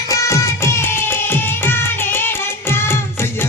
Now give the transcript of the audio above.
நானே நானே நன்னா. செய்ய.